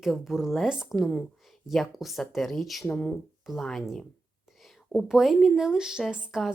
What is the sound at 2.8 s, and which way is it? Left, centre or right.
Speech, centre.